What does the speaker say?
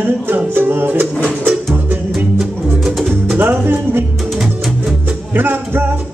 It comes to loving me, loving me, loving me. You're not a drop.